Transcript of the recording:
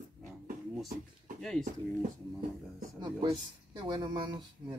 la música. Y ahí estuvimos, hermano, gracias a Dios. Pues, qué bueno, hermanos.